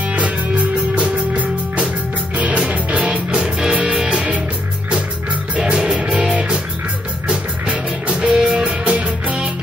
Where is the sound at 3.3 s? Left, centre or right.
Centre.